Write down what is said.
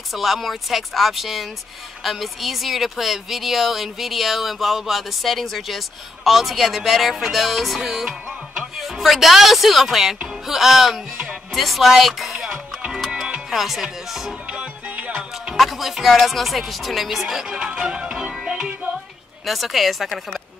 A lot more text options. It's easier to put video and video and blah blah blah. The settings are just altogether better for those who I'm playing, who dislike, how do I say this? I completely forgot what I was gonna say because you turned that music up. No, it's okay. It's not gonna come back.